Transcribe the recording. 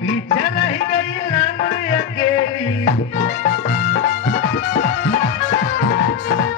पीछे रह गई लांगुर अकेली।